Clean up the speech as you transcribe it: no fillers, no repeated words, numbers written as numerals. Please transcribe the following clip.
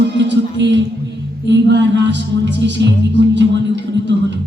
ছুটতে ছুটতে এইবার রাসমঞ্চে সে নিকুঞ্জ বনে উপনীত হল।